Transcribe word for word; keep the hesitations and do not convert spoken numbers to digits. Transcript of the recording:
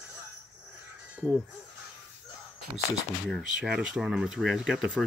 Cool. What's this one here? Shatterstar number three. I got the first.